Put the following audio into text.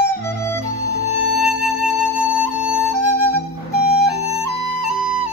(no speech)